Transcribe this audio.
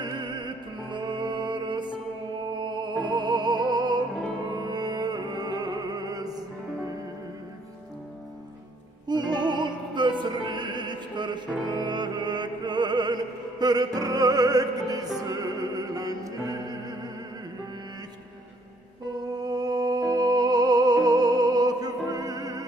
Hitlers Angesicht und des Richter Schrecken erträgt die Seele nicht. Ach,